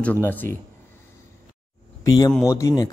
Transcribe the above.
जुड़ना चाहिए। पीएम मोदी ने।